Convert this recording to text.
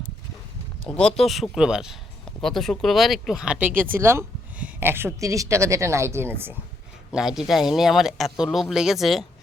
গত শুক্রবার একটু হাটে গেছিলাম, 130 টাকা দিয়ে একটা নাইটি এনেছি। নাইটিটা এনে আমার এত লোভ লেগেছে।